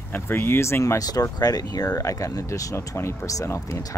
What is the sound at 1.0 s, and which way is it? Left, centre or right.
Speech, left.